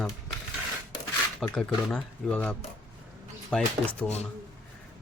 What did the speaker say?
ಪಕ್ಕಕ್ಕಿಡೋಣ. ಇವಾಗ 5 ಪೀಸ್ ತೊಗೋಣ.